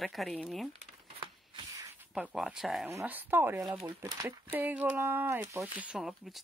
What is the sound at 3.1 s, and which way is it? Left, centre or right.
Speech, right.